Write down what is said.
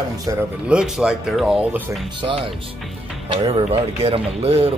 Them set up, it looks like they're all the same size. However, if I were to get them a little